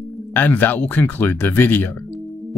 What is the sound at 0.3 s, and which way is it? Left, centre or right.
Speech, left.